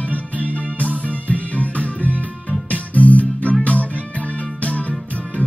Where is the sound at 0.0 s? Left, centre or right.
Left.